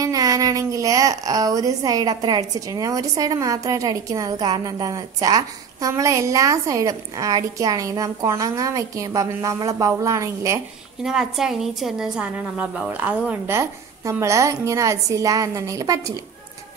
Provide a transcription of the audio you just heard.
ഞാനാണെങ്കിൽ ഒരു സൈഡ് അത്ര അടിച്ചിട്ടുണ്ട്. ഞാൻ ഒരു സൈഡ് മാത്രമായിട്ട് അടിക്കുന്നത് കാരണം എന്താണെന്ന് വെച്ചാൽ നമ്മൾ എല്ലാ സൈഡും അടിക്കുകയാണെങ്കിൽ നമുക്ക് ഉണങ്ങാൻ വയ്ക്കുമ്പം നമ്മളെ ബൗളാണെങ്കിൽ ഇങ്ങനെ വച്ചാൽ എണീച്ച് വരുന്ന ഒരു സാധനമാണ് നമ്മളെ ബൗൾ. അതുകൊണ്ട് നമ്മൾ ഇങ്ങനെ വച്ചില്ല എന്നുണ്ടെങ്കിൽ പറ്റില്ല.